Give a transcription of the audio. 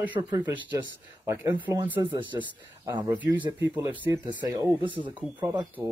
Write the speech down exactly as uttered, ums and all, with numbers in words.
Social proof is just like influencers, it's just um, reviews that people have said to say, oh, this is a cool product, or